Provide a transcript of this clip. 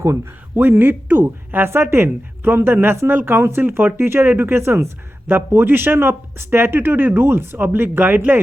We need to ascertain from the National Council for Teacher Educations the position of statutory rules oblique guidelines.